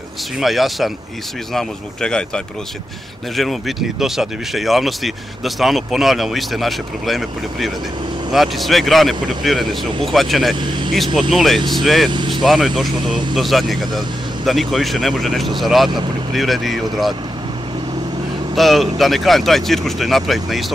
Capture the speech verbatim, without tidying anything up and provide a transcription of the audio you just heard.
Svima jasan i svi znamo zbog čega je taj prosvjed. Ne želimo biti ni dosadni više javnosti da stalno ponavljamo iste naše probleme poljoprivrede. Znači, sve grane poljoprivrede su obuhvaćene, ispod nule sve stvarno je došlo do, do zadnjega, da, da niko više ne može nešto zaraditi na poljoprivredi i odraditi. Da, da ne kažem taj cirkus što je napravit na istoku.